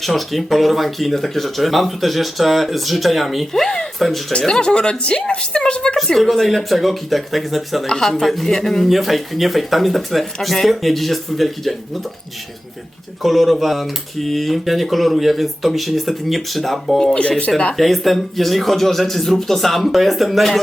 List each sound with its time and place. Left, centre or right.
0.0 s speech: centre; by 6.0 s left
6.1 s speech: centre
13.2 s speech: centre